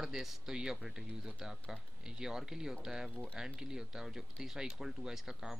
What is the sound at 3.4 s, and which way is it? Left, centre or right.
Speech, centre.